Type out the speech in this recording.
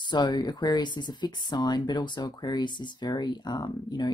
So Aquarius is a fixed sign, but also Aquarius is very, you know,